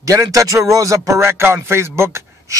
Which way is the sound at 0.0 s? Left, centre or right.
Right.